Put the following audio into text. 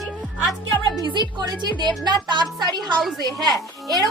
আজকে আমরা ভিজিট করেছি দেবনাথ তাঁত শাড়ি হাউসে। হ্যাঁ, এরকম।